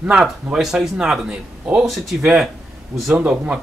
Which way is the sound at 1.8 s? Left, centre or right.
Centre.